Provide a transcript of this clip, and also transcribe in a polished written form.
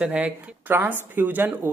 है कि ट्रांसफ्यूजन।